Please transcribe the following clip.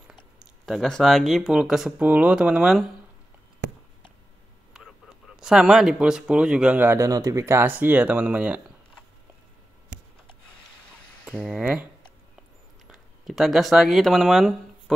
Kita gas lagi pull ke 10 teman-teman. Sama di pull 10 juga nggak ada notifikasi ya teman-teman ya. Oke. Kita gas lagi teman-teman.